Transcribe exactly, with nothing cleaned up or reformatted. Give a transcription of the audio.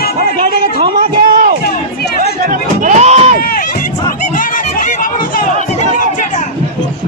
গাড়িটাকে থামা কেউ। এই!